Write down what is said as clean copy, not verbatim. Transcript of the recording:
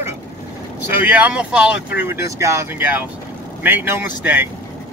So yeah, I'm gonna follow through with this, guys and gals. Make no mistake.